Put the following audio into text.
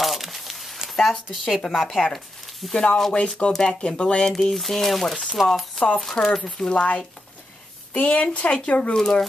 That's the shape of my pattern. You can always go back and blend these in with a soft, soft curve if you like. Then take your ruler.